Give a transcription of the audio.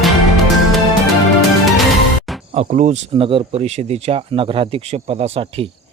अकलूज नगर परिषदेच्या नगराध्यक्ष पदासाठी.